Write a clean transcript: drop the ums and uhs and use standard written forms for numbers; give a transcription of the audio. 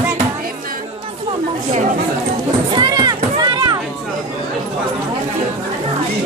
Sara, Sara!